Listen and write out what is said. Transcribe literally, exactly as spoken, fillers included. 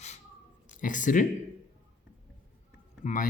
X를.